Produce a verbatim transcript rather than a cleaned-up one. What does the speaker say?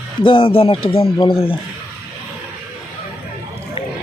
দেন দেন একটা দেন, ভালো দেখে।